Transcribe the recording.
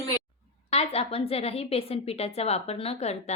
आज आपण जराही बेसन पिठाचा वापर न करता.